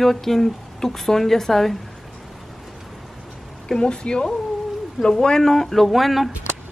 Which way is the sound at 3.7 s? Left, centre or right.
Left.